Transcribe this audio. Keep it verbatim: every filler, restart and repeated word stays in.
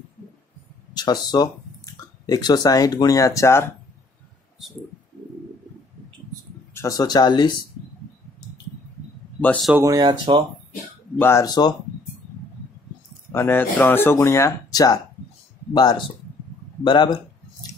છસો, એકસો સાહીઠ ગુણ્યા ચાર છસો ચાલીસ, બસો ગુણ્યા છ બારસો અને ત્રણસો ગુણ્યા ચાર બારસો, બરાબર.